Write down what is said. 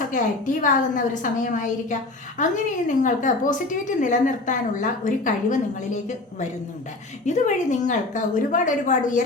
ഒക്കെ ആക്റ്റീവ് ആകുന്ന ഒരു സമയമായിരിക്കാം. അങ്ങനെ നിങ്ങൾക്ക് പോസിറ്റിവിറ്റി നിലനിർത്താനുള്ള ഒരു കഴിവ് നിങ്ങളിലേക്ക് വരുന്നുണ്ട്. ഇതുവഴി നിങ്ങൾക്ക് ഒരുപാട് ഒരുപാട്.